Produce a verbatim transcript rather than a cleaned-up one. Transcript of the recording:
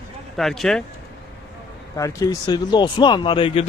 Berke. Berke iyi sıyrıldı. Osman araya girdi.